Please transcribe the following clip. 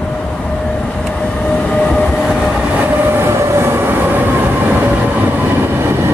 (no speech)